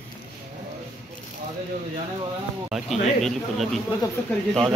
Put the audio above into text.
बाकी ये बिल्कुल अभी ताज़ा।